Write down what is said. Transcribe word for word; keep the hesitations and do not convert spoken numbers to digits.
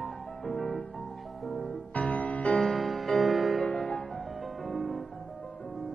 (no speech)